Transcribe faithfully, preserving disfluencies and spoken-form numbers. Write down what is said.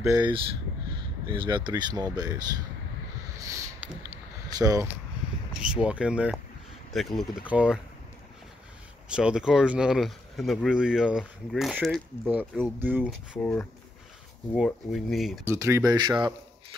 Bays, and he's got three small bays. So just walk in there, take a look at the car. So the car is not a, in a really uh, great shape, but it'll do for what we need. It's a three bay shop.